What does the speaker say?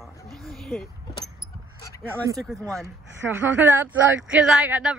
Yeah, I'm gonna stick with one. Oh, that sucks because I got number.